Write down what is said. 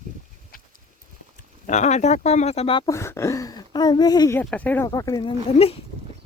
આ ઢાંકવામાં તો બાપુ આ બેસી ગયા હતા શેડો પકડીને અંદર નહીં.